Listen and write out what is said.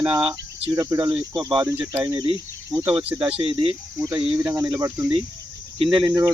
చీడపీడలు ఎక్కువ బాధించే టైం ఇది. పూత వచ్చే దశ ఇది. పూత ఏ విధంగా నిలబడుతుంది, పిందెలు ఎన్ని రోజులు.